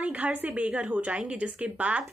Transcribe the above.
घर से बेघर हो जाएंगे, जिसके बाद।